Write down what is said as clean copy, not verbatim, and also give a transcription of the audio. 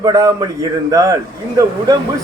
படாமல் இருந்தால் இந்த உடம்பு.